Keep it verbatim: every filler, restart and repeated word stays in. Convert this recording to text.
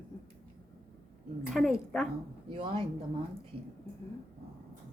음. 산에 있다. 어, you are in the mountain. 어,